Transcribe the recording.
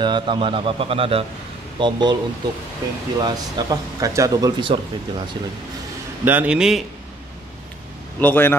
Tambahan apa-apa karena ada tombol untuk ventilasi, apa, kaca double visor, ventilasi lagi. Dan ini logo NH.